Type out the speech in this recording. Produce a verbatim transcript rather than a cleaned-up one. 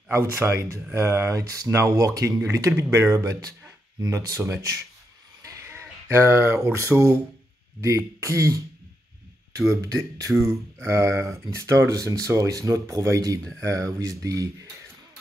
Outside. Uh, it's now working a little bit better, but not so much. Uh, also, the key to update, to uh, install the sensor is not provided uh, with the.